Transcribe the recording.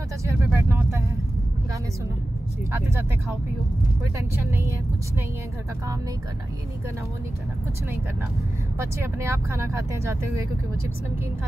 होता, चेयर पे बैठना होता है, गाने सुनो, आते जाते खाओ पियो, कोई टेंशन नहीं है, कुछ नहीं है, घर का काम नहीं करना, ये नहीं करना, वो नहीं करना, कुछ नहीं करना। बच्चे अपने आप खाना खाते हैं जाते हुए, क्योंकि वो चिप्स नमकीन खा।